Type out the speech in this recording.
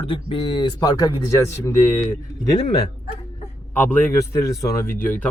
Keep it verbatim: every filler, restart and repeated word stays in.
Gördük biz. Parka gideceğiz şimdi. Gidelim mi? Ablaya gösteririz sonra videoyu, tamam.